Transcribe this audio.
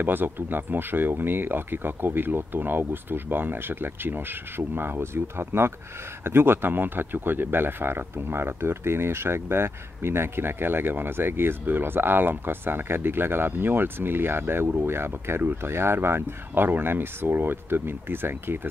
Azok tudnak mosolyogni, akik a Covid lottón augusztusban esetleg csinos summához juthatnak. Hát nyugodtan mondhatjuk, hogy belefáradtunk már a történésekbe, mindenkinek elege van az egészből, az államkasszának eddig legalább 8 milliárd eurójába került a járvány, arról nem is szólva, hogy több mint 12